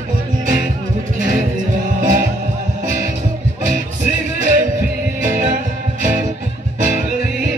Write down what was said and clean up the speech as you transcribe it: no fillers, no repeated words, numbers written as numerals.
Cigarette पीना।